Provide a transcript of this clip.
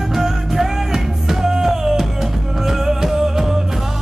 Came so close.